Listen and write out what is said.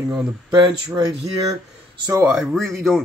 On the bench right here. So I really don't